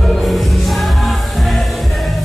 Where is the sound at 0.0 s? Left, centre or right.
Centre.